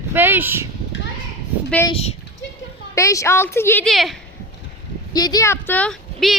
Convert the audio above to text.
5 5 5 6 7 7 yaptı. 1.